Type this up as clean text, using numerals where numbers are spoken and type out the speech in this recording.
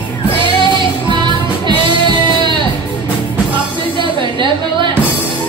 Take my hand. Off to the benevolent.